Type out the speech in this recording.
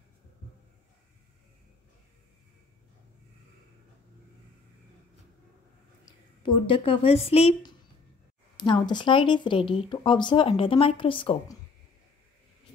Put the cover slip. Now the slide is ready to observe under the microscope.